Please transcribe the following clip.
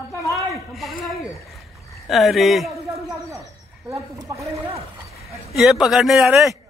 अरे ये पकड़ने जा रहे।